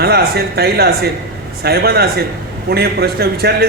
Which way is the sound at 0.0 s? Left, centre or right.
Right.